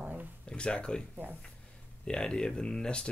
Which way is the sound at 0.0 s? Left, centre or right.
Right.